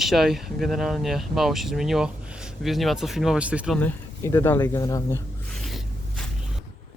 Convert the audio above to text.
Dzisiaj generalnie mało się zmieniło, więc nie ma co filmować z tej strony. Idę dalej generalnie.